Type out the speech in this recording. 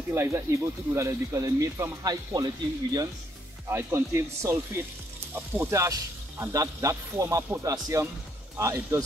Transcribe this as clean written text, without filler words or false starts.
Fertilizer able to do that is because it's made from high quality ingredients. It contains sulfate, potash, and that form of potassium, it does.